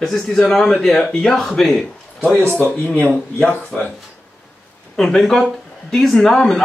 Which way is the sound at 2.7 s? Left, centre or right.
Centre.